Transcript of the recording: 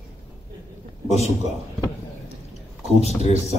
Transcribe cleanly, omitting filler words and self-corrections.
बसू का? खूप स्ट्रेस.